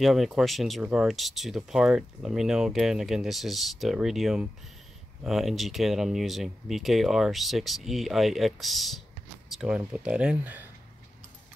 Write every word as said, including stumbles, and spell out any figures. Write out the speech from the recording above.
You have any questions in regards to the part, let me know. Again, again, this is the Iridium uh, N G K that I'm using, B K R six E I X. Let's go ahead and put that in.